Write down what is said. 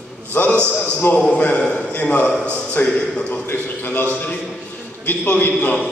Зараз знову ми і на цей рік, на 2012 рік, відповідно.